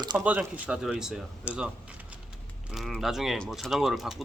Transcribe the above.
컨버전 키트이 다 들어있어요. 그래서 나중에 뭐 자전거를 바꾸.